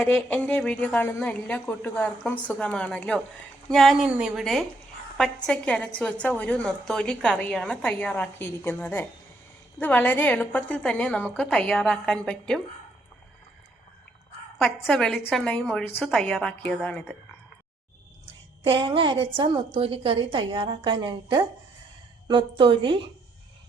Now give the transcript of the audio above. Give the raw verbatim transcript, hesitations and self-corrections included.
എന്റെ വീഡിയോ കാണുന്ന എല്ലാ കൂട്ടുകാർക്കും സുഖമാണല്ലോ. ഞാൻ ഇന്നിവിടെ പച്ചയ്ക്ക് അരച്ചു വെച്ച ഒരു നൊത്തോലി കറിയാണ് തയ്യാറാക്കിയിരിക്കുന്നത്. ഇത് വളരെ എളുപ്പത്തിൽ തന്നെ നമുക്ക് തയ്യാറാക്കാൻ പറ്റും. പച്ച വെളിച്ചെണ്ണയും ഒഴിച്ച് തയ്യാറാക്കിയതാണിത്. തേങ്ങ അരച്ച നൊത്തോലി കറി തയ്യാറാക്കാനായിട്ട് നൊത്തോലി.